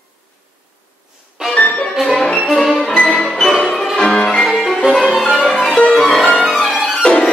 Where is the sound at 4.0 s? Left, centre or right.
Centre.